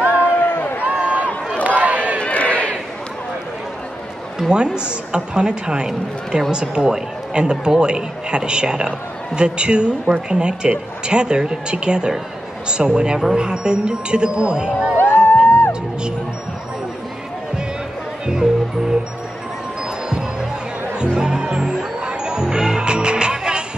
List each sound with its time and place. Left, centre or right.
0.2 s a sound: left
0.8 s a sound: right
1.6 s crowd: right
2.1 s crowd: left
4.5 s speech: right
15.0 s music: left
18.2 s music: centre
21.2 s music: right